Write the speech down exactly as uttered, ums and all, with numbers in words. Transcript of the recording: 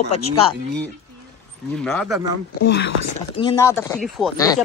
Кнопочка. Не, не, не надо нам. Ой, Господи, не надо в телефон. Я тебя